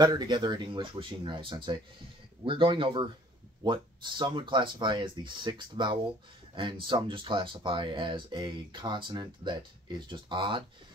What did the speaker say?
Better Together at English with Shinrai Sensei. We're going over what some would classify as the sixth vowel, and some just classify as a consonant that is just odd.